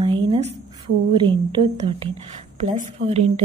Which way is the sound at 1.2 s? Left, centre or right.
Centre.